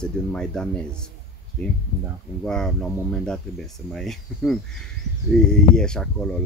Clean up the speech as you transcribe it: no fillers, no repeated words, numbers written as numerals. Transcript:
De un maidanez, știi? Da. Cumva, la un moment dat trebuie să mai ieși acolo.